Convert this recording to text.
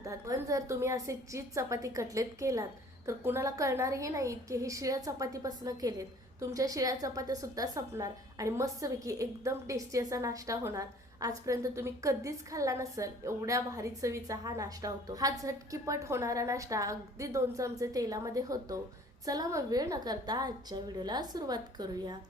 पण जर तुम्ही असे चीज चपाती कटलेट केलात तर कुणाला कळणारही नाही की हे शिळ्या चपातीपासून केलेत. तुमच्या शिळ्या चपात्या सुद्धा संपणार आणि मस्तपैकी एकदम टेस्टी असा नाश्ता होणार. आजपर्यंत तुम्ही कधीच खाल्ला नसेल एवढ्या भारी चवीचा हा नाश्ता होतो. हा झटकीपट होणारा नाश्ता अगदी 2 चमचे तेलामध्ये होतो. चला मग वेळ न करता आजच्या व्हिडिओला सुरुवात करूया.